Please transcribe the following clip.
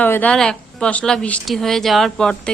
Weather, এক পশলা বৃষ্টি হয়ে যাওয়ার পর থেকে।